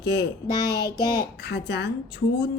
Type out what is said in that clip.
나에게 가장 좋은.